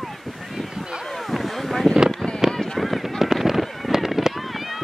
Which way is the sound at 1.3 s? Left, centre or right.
Centre.